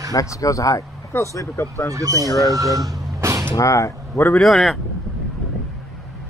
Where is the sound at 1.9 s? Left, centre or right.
Right.